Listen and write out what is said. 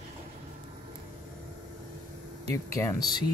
You can see